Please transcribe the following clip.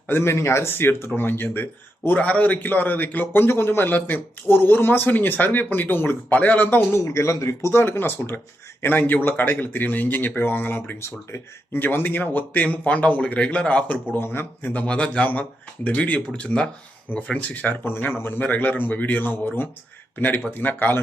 அதுமாதிரி நீங்கள் அரிசி எடுத்துட்டு வரலாம் இங்கேருந்து. ஒரு அரை அரை கிலோ அரை அரை கிலோ கொஞ்சம் கொஞ்சமாக எல்லாத்தையும் ஒரு ஒரு மாதம் நீங்கள் சர்வே பண்ணிவிட்டு, உங்களுக்கு பழைய ஆளாக இருந்தால் ஒன்றும் உங்களுக்கு எல்லாம் தெரியும். புது ஆளுக்கு நான் சொல்கிறேன். ஏன்னா இங்கே உள்ள கடைகள் தெரியணும், எங்கெங்கே போய் வாங்கலாம் அப்படின்னு சொல்லிட்டு. இங்கே வந்தீங்கன்னா ஒத்தேமு பாண்டா உங்களுக்கு ரெகுலராக ஆஃபர் போடுவாங்க. இந்த மாதிரி தான் ஜாமான். இந்த வீடியோ பிடிச்சிருந்தா உங்கள் ஃப்ரெண்ட்ஸுக்கு ஷேர் பண்ணுங்கள். நம்ம இனிமேல் ரெகுலர் நம்ம வீடியோலாம் வரும். பின்னாடி பார்த்தீங்கன்னா காலை.